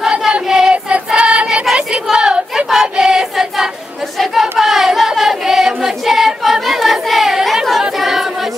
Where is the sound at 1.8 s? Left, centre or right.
Centre.